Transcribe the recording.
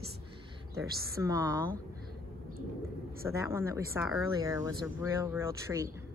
They're small. So that one that we saw earlier was a real, real treat.